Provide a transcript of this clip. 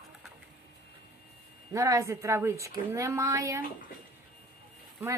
Наразі травички немає. У мене